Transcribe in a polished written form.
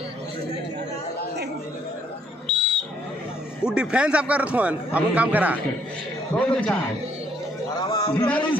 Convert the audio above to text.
वो डिफेंस आप कर रहे अपन काम करा। बहुत अच्छा।